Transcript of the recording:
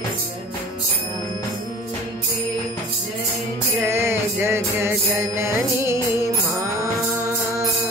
जय जग जननी माँ।